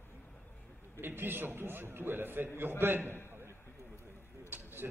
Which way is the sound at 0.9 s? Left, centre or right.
Right.